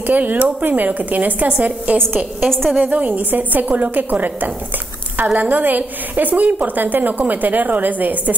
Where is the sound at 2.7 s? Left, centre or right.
Right.